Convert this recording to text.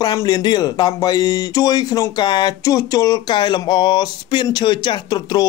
5លានរៀល ដើម្បីជួយក្នុងការជួសជុលកែលម្អស្ពានឈើចាស់ទ្រុឌទ្រោម។